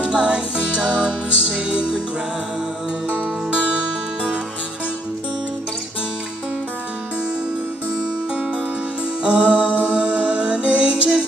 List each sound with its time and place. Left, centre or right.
0.0 s music: right
3.5 s music: right
9.2 s music: right